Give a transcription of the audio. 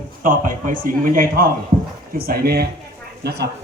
ต่อไปคอยสิงมันยายท่องคือใส่แน่ นะครับ